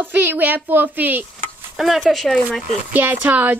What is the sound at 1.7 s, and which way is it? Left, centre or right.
Speech, centre.